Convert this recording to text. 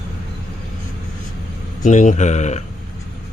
15